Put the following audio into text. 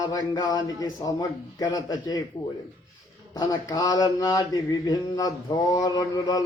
రంగానికి సమగ్రత చేకూరింది. తన కాలం నాటి విభిన్న ధోరణులలో.